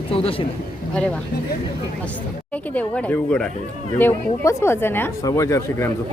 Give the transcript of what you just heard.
1400. अरे वा, मस्त. हे की देवगड आहे? देवगड आहे. देव, खूपच वजन आहे हा. 425 ग्रॅमचं.